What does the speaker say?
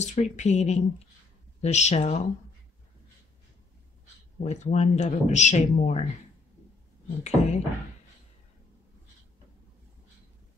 Just repeating the shell with one double crochet more. Okay.